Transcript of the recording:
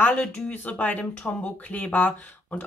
Düse bei dem Tombow-Kleber und